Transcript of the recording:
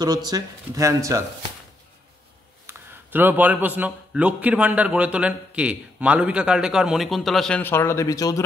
হচ্ছে ধ্যানচাঁদ। চলো পরের প্রশ্ন, লক্ষ্মীর ভাণ্ডার গড়ে তোলেন কে? মালবিকা কার্লেকর, মণিকুন্তলা সেন, সরলা দেবী চৌধুরানী।